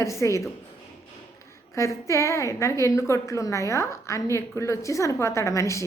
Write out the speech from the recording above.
కరిసేయదు. కరితే దానికి ఎన్ని కొట్లు ఉన్నాయో అన్ని ఎక్కుళ్ళు వచ్చి చనిపోతాడు మనిషి.